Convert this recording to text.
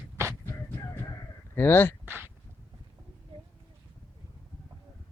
เห็นไหม